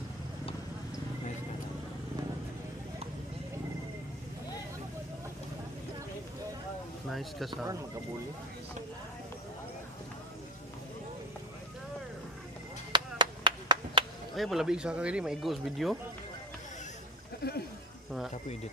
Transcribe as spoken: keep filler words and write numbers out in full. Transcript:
Nice ka sa. Magkabuli. Ay, palabig sa kini maigo sa video. Nga. Kapo edit.